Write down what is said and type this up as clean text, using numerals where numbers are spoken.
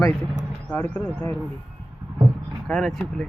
इथे गाडी करत साईडमध्ये काय नाही चिपले.